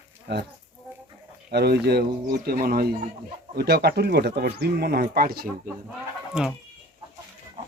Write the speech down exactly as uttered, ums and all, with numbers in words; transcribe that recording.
আর আর ওই যে ওইটা মনে হয় ওইটাও কাটুলি বটে, তারপর ডিম মনে হয় পাড়ছে ওকে যেন। ও।